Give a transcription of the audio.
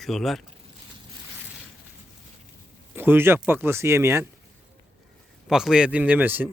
Diyorlar. Kuyucak baklası yemeyen bakla yedim demesin.